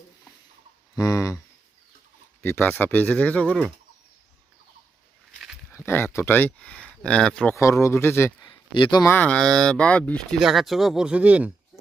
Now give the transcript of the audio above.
পিপাসা পেয়েছে দেখেছো গরু? এতটাই প্রখর রোদ উঠেছে। এ তো মা, বাবা বৃষ্টি দেখাচ্ছে গো পরশু দিন।